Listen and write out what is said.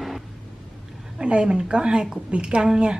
Ở đây mình có hai cục bì căng nha.